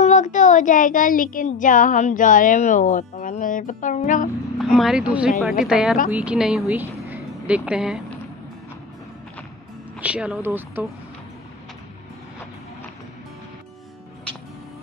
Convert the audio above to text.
वक्त हो जाएगा, लेकिन जहाँ हम जा रहे हैं वो तो मैं नहीं बताऊंगा। हमारी दूसरी पार्टी तैयार हुई कि नहीं हुई देखते हैं। चलो दोस्तों।